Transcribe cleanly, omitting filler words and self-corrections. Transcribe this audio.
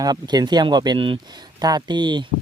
นะครับแคลเซียมก็เป็นธาตุที่